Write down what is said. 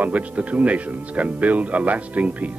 On which the two nations can build a lasting peace.